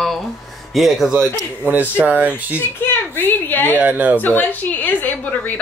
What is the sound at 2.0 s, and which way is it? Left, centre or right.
Speech, centre.